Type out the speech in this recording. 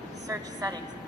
Search settings.